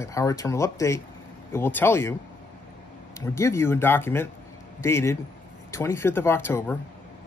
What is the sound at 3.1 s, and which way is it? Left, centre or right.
Speech, centre.